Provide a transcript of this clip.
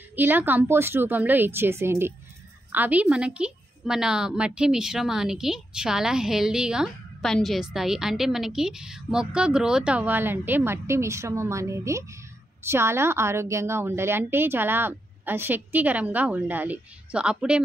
ఇలా కంపోస్ట్ రూపంలో ఇచ్చేసేయండి. అవి మనకి మన మట్టి మిశ్రమానికి చాలా హెల్దీగా పనిచేస్తాయి. అంటే మనకి మొక్క గ్రోత్ అవ్వాలంటే మట్టి మిశ్రమం అనేది చాలా ఆరోగ్యంగా ఉండాలి, అంటే చాలా శక్తికరంగా ఉండాలి. సో అప్పుడే.